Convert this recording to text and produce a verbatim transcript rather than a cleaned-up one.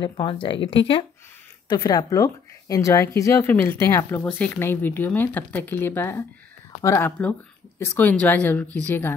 पहुंच जाएगी, ठीक है। तो फिर आप लोग एंजॉय कीजिए और फिर मिलते हैं आप लोगों से एक नई वीडियो में। तब तक के लिए बाय, और आप लोग इसको एंजॉय ज़रूर कीजिए गाना।